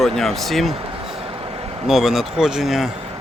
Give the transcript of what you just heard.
Доброго дня всім. Нове надходження.